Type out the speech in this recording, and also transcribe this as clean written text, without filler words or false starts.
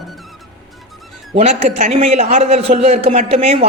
உனக்கு தனிமையில் ஆறுதல் சொல்வதற்கு மட்டுமே.